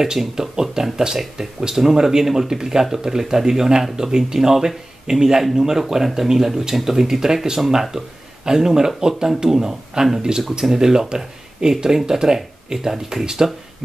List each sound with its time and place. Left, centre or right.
0.0 s speech: centre